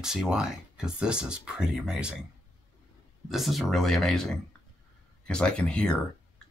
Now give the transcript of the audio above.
See why, because this is pretty amazing. This is really amazing because I can hear.